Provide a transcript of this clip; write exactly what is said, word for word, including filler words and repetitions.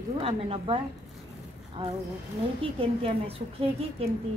ଆମେ ନେବା ଆଉ ନେଇକି କେମିତି ଆମେ ଶୁଖେଇକି କେମିତି।